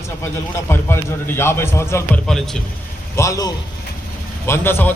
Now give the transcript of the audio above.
ప్రజలు కూడా పరిపాలించినటువంటి 50 సంవత్సరాలు పరిపాలించారు. వాళ్ళు 100 సంవత్సరాలు.